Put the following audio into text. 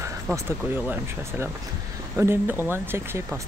Pasta koyuyorlarmış mesela. Önemli olan tek şey pasta.